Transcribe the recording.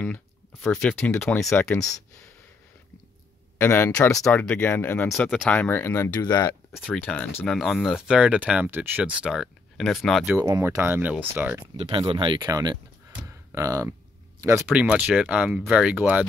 For 15 to 20 seconds, and then try to start it again, and then set the timer, and then do that 3 times. And then on the third attempt, it should start. And if not, do it one more time and it will start. Depends on how you count it. That's pretty much it. I'm very glad.